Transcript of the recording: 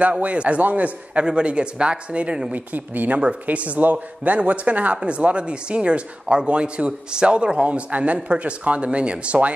That way, as long as everybody gets vaccinated and we keep the number of cases low, then what's going to happen is a lot of these seniors are going to sell their homes and then purchase condominiums. So I